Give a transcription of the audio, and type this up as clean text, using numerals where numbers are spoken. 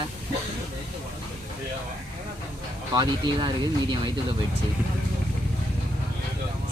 பாதி இட்லி தான் இருக்குது, மீதி என் வயிற்றுக்குள்ளே போயிடுச்சு.